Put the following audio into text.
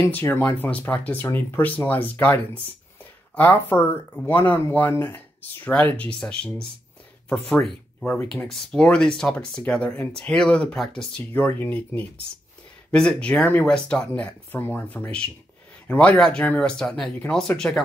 Into your mindfulness practice or need personalized guidance, I offer one-on-one strategy sessions for free where we can explore these topics together and tailor the practice to your unique needs. Visit jeremywest.net for more information. And while you're at jeremywest.net, you can also check out